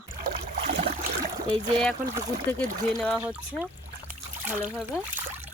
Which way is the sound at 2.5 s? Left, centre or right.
Centre.